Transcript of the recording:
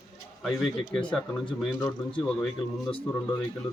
హైవేకి ఎక్కేసి అక్కడ నుంచి మెయిన్ రోడ్ నుంచి ఒక వెహికల్ ముందస్తు, రెండో వెహికల్.